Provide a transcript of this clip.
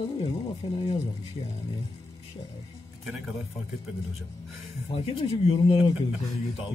Tanımıyorum ama fena yazmamış yani. Bir şeyler. Bitene kadar fark etmedin hocam. Fark etme çünkü yorumlara bakıyordum sana.